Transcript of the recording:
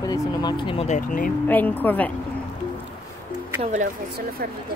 Quelle sono macchine moderne. È in Corvette. Non volevo solo farvi vedere.